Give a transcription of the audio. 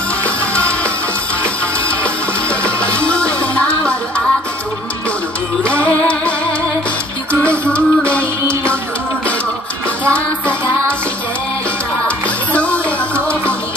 揺れて回る赤とんぼの群れ、行方不明の夢をまた探していた。それはここに。